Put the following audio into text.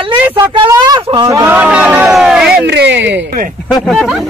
କାଲି ସକାଳ 6ଟାରେ।